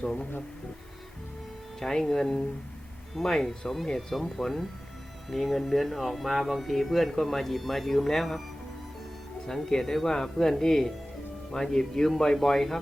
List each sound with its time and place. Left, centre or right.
0.0 s speech: left
1.8 s speech: centre
9.5 s speech: centre